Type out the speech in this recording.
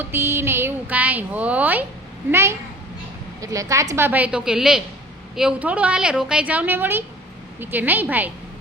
મોતી ને એવું કાંઈ હોય નહીં. એટલે કાચબાભાઈ તો કે લે, એવું થોડું હાલે, રોકાઈ જાવ ને વળી. ઈ કે નહીં ભાઈ.